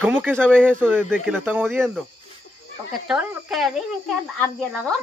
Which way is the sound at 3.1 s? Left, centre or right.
Centre.